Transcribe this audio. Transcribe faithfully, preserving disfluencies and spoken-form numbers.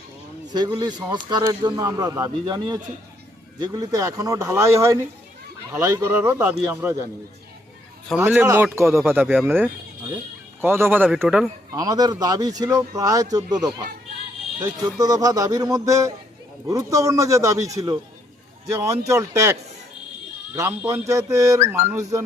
সেগুলি সংস্কারের জন্য আমরা দাবি জানিয়েছি। যেগুলিতে এখনও ঢালাই হয়নি, ঢালাই করারও দাবি আমরা জানিয়েছি। সব মিলিয়ে মোট ক দফা দাবি আপনাদের? আগে ক দফা দাবি টোটাল? আমাদের দাবি ছিল প্রায় চোদ্দ দফা। সেই চোদ্দ দফা দাবির মধ্যে গুরুত্বপূর্ণ যে দাবি ছিল যে অঞ্চল ট্যাক্স, গ্রাম পঞ্চায়েতের মানুষজন।